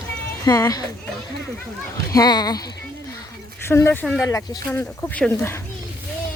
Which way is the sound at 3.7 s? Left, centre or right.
Left.